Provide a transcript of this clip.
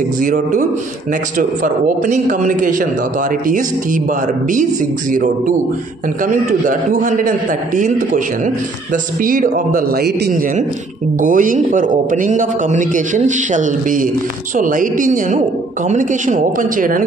602. Next, for opening communication, the authority is T bar B 602. And coming to the 213th question, the speed of the light engine going for opening of communication shall be. So light engine communication open చేయడానికి.